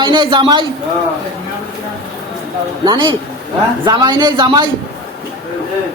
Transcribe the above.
নেই জামাই, নানি জামাই নেই জামাই।